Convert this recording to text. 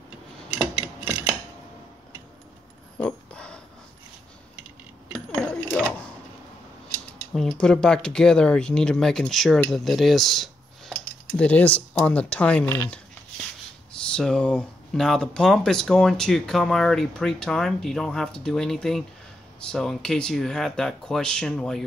Oh, there we go. When you put it back together, you need to make sure that that is on the timing. So now the pump is going to come already pre-timed. You don't have to do anything. So in case you had that question while you're